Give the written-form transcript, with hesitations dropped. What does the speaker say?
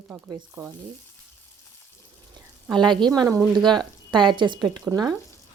పాకు వేసుకోవాలి. అలాగే మనం ముందుగా తయారు చేసి పెట్టుకున్న